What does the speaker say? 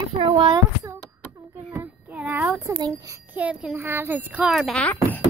For a while, so I'm gonna get out so then Kib can have his car back.